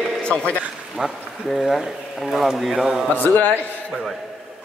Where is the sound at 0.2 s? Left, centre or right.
Centre.